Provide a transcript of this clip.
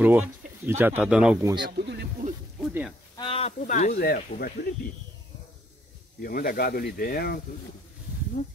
E já tá dando alguns. É tudo limpo por dentro. Ah, por baixo. Tudo, é, por baixo tudo limpinho. E anda gado ali dentro.